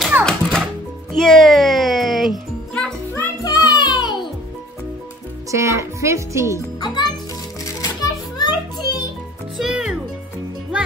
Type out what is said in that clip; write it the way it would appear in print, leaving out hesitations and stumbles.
Yay! Got 40. 10, 50. I got 42.